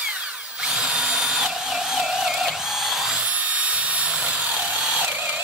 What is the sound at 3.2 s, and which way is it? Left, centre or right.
Drill, right.